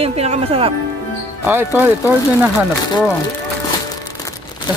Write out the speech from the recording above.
Yung pinakamasarap. Ah, ito yung hinahanap ko.